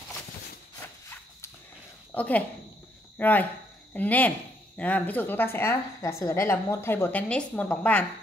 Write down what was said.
Ok, rồi name. Ví dụ chúng ta sẽ giả sử ở đây là môn table tennis, môn bóng bàn.